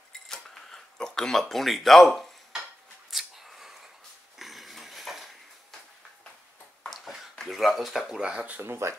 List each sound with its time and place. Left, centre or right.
0.3 s a sound: centre
1.4 s speech: centre
3.1 s a sound: centre
4.4 s dog: centre
7.4 s speech: centre
8.2 s speech: centre
8.5 s speech: right